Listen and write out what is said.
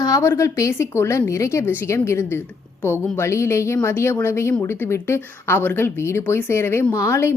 அவர்கள் பேசிக்கொள்ள நிறைய விஷயம் இருந்தது. போகும் வழியிலேயே மதிய உணவையும் முடித்துவிட்டு அவர்கள் வீடு போய் சேரவே மாலை.